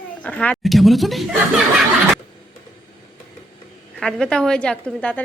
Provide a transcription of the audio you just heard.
হাত क्या बोला तूने? হাত ব্যথা হয়ে যাক, তুমি তাড়াতাড়ি।